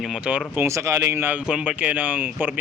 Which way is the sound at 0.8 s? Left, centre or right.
Right.